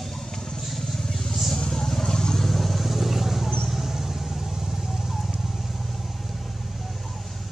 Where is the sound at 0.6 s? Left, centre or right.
Centre.